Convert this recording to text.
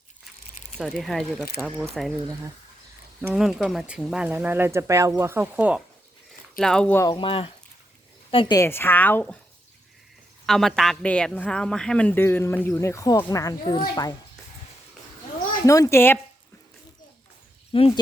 สวัสดีค่ะอยู่กับสาวโบสายลุยนะคะ น้องนุ่นก็มาถึงบ้านแล้วนะ เราจะไปเอาวัวเข้าคอก เราเอาวัวออกมา ตั้งแต่เช้า เอามาตากแดดนะคะ เอามาให้มันเดินมันอยู่ในคอกนานเกินไป นุ่นเจ็บ นุ่น